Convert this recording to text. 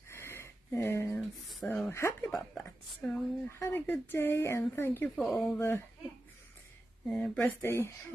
So happy about that. So had a good day, and thank you for all the birthday.